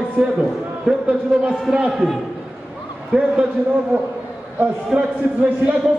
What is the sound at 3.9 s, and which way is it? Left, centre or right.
Speech, right.